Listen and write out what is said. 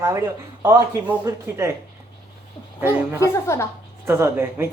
มาไม่รู้เพราะว่าคิดมุกเพิ่งคิดเลยอย่าลืมนะครับ คิดสดๆเหรอ สดๆเลยไม่